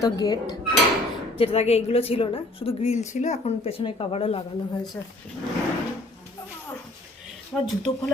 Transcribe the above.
তো গেট, যেটা আগে এগুলো ছিল না, শুধু গ্রিল ছিল, এখন পেছনে কাভারও লাগানো হয়েছে। আমার জুতো খোলা।